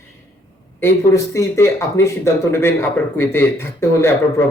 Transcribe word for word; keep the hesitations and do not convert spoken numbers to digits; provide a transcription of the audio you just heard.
এই পরিস্থিতিতে আপনি সিদ্ধান্ত নেবেন আপনার কুয়েতে থাকতে হলে আপনার।